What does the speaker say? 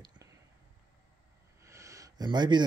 It might be the